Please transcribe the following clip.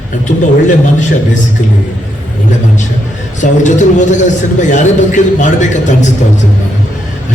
ತುಂಬ ಒಳ್ಳೆ ಮನುಷ್ಯ, ಬೇಸಿಕಲಿ ಒಳ್ಳೆ ಮನುಷ್ಯ. ಸೊ ಅವ್ರ ಜೊತೆ ಹೋದಾಗ ಸಿನಿಮಾ ಯಾರೇ ಬಂದು ಕೇಳಿ ಮಾಡಬೇಕಂತ ಅನ್ಸುತ್ತೆ ಅವ್ರ ಸಿನಿಮಾ.